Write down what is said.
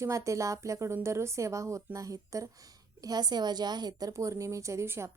मातेला आपल्याकडून दररोज सेवा होत नाहीत, तर ह्या सेवा ज्या आहेत तर पौर्णिमेच्या दिवशी.